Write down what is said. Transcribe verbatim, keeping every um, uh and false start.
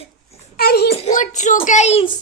And he wants your games.